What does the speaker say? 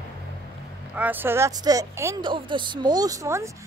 Alright, so that's the end of the smallest ones.